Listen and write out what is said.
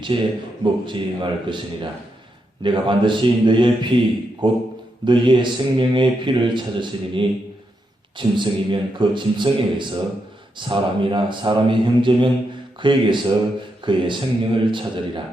일체 먹지 말 것이니라. 내가 반드시 너희의 피 곧 너희의 생명의 피를 찾으시리니 짐승이면 그 짐승에게서, 사람이나 사람의 형제면 그에게서 그의 생명을 찾으리라.